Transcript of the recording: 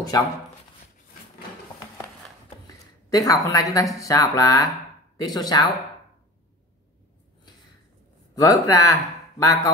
Cuộc sống. Tiết học hôm nay chúng ta sẽ học là tiết số 6. Vớt ra ba câu.